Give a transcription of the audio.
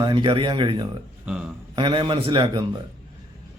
എനിക്കറിയാൻ കഴിഞ്ഞത്, അങ്ങനെ മനസ്സിലാക്കുന്നത്.